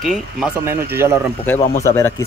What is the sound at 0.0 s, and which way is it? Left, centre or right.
Speech, centre.